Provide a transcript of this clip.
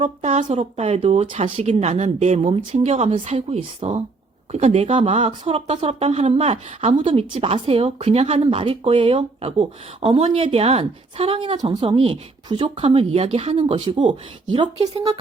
서럽다 서럽다 해도 자식인 나는 내 몸 챙겨가면서 살고 있어. 그러니까 내가 막 서럽다 서럽다 하는 말 아무도 믿지 마세요. 그냥 하는 말일 거예요. 라고 어머니에 대한 사랑이나 정성이 부족함을 이야기하는 것이고 이렇게 생각.